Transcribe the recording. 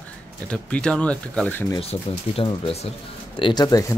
এটা পিটানো একটা কালেকশন নিয়ে এসেছে আপনার পিটানো ড্রেসের। তো এটা দেখেন।